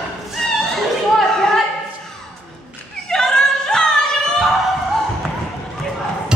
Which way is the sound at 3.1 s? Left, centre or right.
Centre.